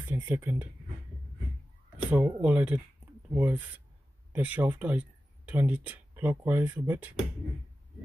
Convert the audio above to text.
And second. So all I did was the shaft, I turned it clockwise a bit.